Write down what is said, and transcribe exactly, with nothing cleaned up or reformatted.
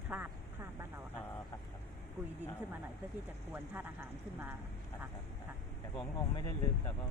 คลาดคลาดบ้านเราอะค่ะ อ๋อครับครับ กุยดินขึ้นมาหน่อยเพื่อที่จะกวนธาตุอาหารขึ้นมา ครับ ค่ะ ครับครับ ค่ะ แต่ผมคงไม่ได้ลึกแต่เพราะ